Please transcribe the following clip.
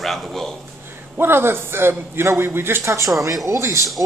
Around the world. What other, you know, we just touched on, I mean, all these.